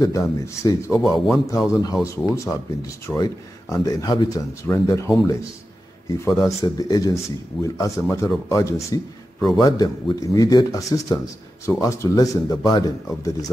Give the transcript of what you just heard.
The damage, says over 1,000 households have been destroyed and the inhabitants rendered homeless. He further said the agency will, as a matter of urgency, provide them with immediate assistance so as to lessen the burden of the disaster.